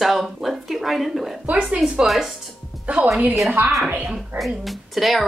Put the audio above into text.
So let's get right into it. First things first. Oh, I need to get high. I'm crazy. Today I